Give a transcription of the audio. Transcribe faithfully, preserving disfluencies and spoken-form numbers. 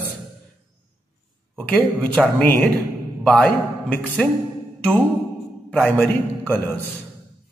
Okay, which are made by mixing two primary colors.